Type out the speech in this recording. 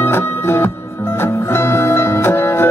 (no speech)